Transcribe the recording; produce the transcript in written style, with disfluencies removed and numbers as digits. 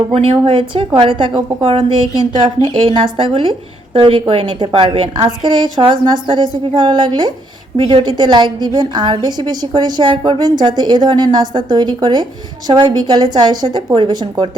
লোভনীয় হয়েছে। ঘরে থাকা উপকরণ দিয়ে কিন্তু আপনি এই নাস্তাগুলি তৈরি করে নিতে পারবেন। আজকের এই সহজ নাস্তা রেসিপি ভালো লাগলে ভিডিওটিতে লাইক দিবেন আর বেশি বেশি করে শেয়ার করবেন, যাতে এ ধরনের নাস্তা তৈরি করে সবাই বিকালে চায়ের সাথে পরিবেশন করতে।